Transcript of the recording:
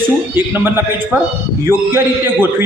એક નંબરના પેજ પર યોગ્ય રીતે ગોઠવી.